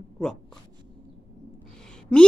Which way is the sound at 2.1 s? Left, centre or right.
Centre.